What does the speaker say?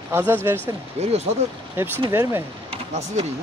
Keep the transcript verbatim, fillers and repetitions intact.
Az az versene. Veriyorsa da Hepsini verme. Nasıl vereyim?